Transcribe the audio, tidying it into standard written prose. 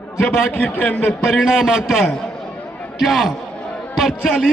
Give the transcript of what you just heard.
जब आखिर के अंदर परिणाम आता है, क्या पर्चा?